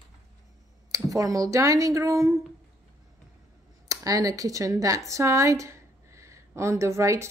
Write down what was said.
Formal dining room and a kitchen that side. On the right